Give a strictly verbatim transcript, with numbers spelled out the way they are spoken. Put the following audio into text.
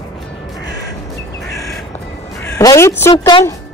Reit Zucker.